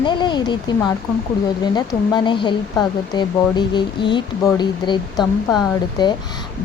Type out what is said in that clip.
ಮನೇಲೇ ಈ ರೀತಿ ಮಾಡ್ಕೊಂಡು ಕುಡಿಯೋದ್ರಿಂದ ತುಂಬಾ ಹೆಲ್ಪ್ ಆಗುತ್ತೆ ಬಾಡಿಗೆ. ಹೀಟ್ ಬಾಡಿ ಇದ್ದರೆ ತಂಪಾಡುತ್ತೆ.